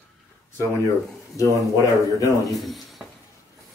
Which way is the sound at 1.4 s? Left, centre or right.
Left.